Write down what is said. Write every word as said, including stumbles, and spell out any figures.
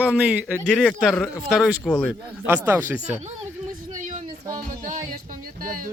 Главный э, директор второй школы, оставшийся. Ну, ми, ми ж знайомі з вами, да, я ж пам'ятаю.